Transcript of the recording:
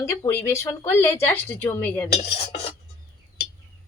পরিবেশন করলে জাস্ট জমে যাবে।